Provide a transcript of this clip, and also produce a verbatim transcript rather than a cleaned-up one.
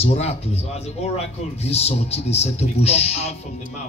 Oracles So as the oracles puissent sortir de cette bouche. Come out from the mouth.